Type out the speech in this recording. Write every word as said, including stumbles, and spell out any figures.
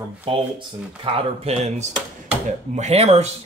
From bolts and cotter pins, hammers.